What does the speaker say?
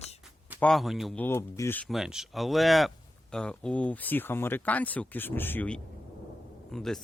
Пагонів було б більш-менш. Але у всіх американців кишмишів, ну, десь.